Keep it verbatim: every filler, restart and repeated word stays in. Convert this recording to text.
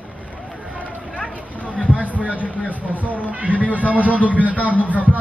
Szanowni Państwo, ja dziękuję sponsorom i w imieniu samorządu gminy Tarnów zapraszam.